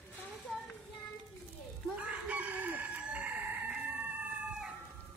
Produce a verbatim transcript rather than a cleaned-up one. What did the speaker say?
Там еще обезьянки есть. Мы посмотрели.